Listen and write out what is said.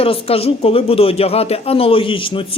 Розкажу, коли буду одягати аналогічну.